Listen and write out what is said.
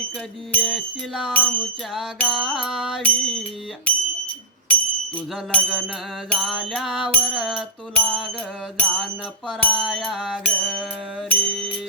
कधी येशील आमुच्या गावी? तुझं लग्न झाल्यावर तुला ग जाण पराया घरी.